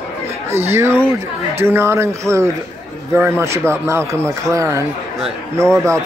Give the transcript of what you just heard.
You do not include very much about Malcolm McLaren, right, nor about